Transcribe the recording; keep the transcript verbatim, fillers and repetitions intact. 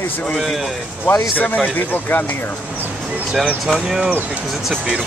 So many people, why do so many people come here? San Antonio, because it's a beautiful.